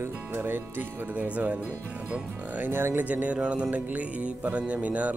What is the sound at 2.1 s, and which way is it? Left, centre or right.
Music, right.